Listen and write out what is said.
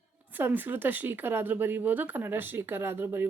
ಸಂಸ್ಕೃತ ಶ್ರೀಕರ ಆದರೂ ಬರೀಬೋದು, ಕನ್ನಡ ಶ್ರೀಕರ ಆದರೂ ಬರೀಬೋದು.